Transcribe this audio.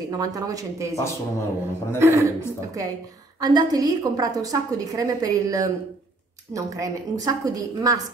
99 centesimi. Passo numero 1, prendete la busta. Ok, andate lì, comprate un sacco di creme per il... non creme, un sacco di maschere.